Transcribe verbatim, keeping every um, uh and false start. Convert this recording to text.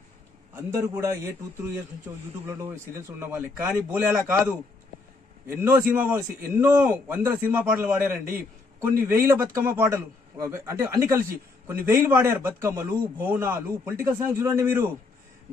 అందరూ కూడా ఏ two three years నుంచో యూట్యూబ్లోనో సీరియల్స్ ఉన్న వాళ్ళే. కానీ బోలే అలా కాదు, ఎన్నో సినిమా ఎన్నో వందల సినిమా పాటలు పాడారండి. కొన్ని వేల బతుకమ్మ పాటలు, అంటే అన్ని కలిసి కొన్ని వేలు పాడారు. బతుకమ్మలు, బోనాలు, పొలిటికల్ సాంగ్స్ చూడండి మీరు.